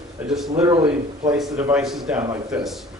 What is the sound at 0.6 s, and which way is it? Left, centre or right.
A woman's voice, centre.